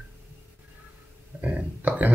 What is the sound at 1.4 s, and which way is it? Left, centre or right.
Speech, right.